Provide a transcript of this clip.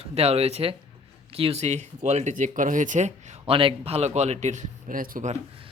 দেওয়া রয়েছে, QC quality check করা হয়েছে, অনেক ভালো কোয়ালিটির রাইস কুকার।